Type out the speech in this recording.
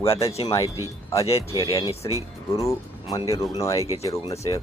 अपघाताची माहिती अजय थेर यांनी श्री गुरु मंदिर रुग्णवाहिकेचे रुग्णसेवक.